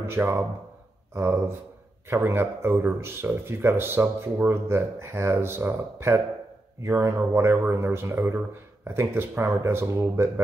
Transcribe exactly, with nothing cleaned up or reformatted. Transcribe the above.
Job of covering up odors. So if you've got a subfloor that has uh, pet urine or whatever and there's an odor, I think this primer does a little bit better.